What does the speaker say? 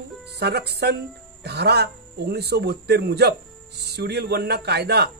સંરક્ષણ ધારા 1972 મુજબ શેડ્યુલ 1ના કાયદા.